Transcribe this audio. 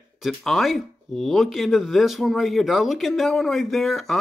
Did I look into this one right here? Did I look in that one right there?